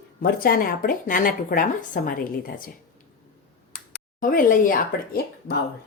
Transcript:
મરચાંને આપણે નાના ટુકડામાં સમારી લીધા છે. હવે લઈએ આપણે એક બાઉલ.